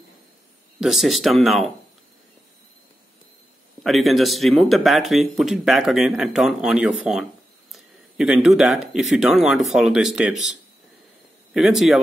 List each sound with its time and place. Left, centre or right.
0.7 s speech: centre
3.8 s speech: centre
7.7 s a sound: centre
9.1 s speech: centre
11.5 s speech: centre